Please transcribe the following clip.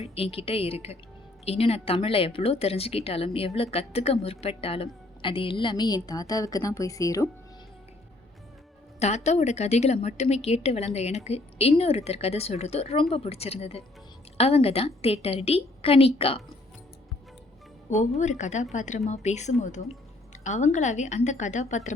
என்கிட்ட இருக்குது. இன்னும் நான் தமிழை எவ்வளோ தெரிஞ்சுக்கிட்டாலும், எவ்வளோ கற்றுக்க முற்பட்டாலும் அது எல்லாமே என் தாத்தாவுக்கு தான் போய் சேரும். தாத்தாவோட கதைகளை மட்டுமே கேட்டு வளர்ந்த எனக்கு இன்னொருத்தர் கதை சொல்கிறது ரொம்ப பிடிச்சிருந்தது. அவங்க தான் தேட்டர் டி கனிகா. ஒவ்வொரு கதாபாத்திரமாக பேசும்போதும் அவங்களாவே அந்த கதாபாத்திரம்.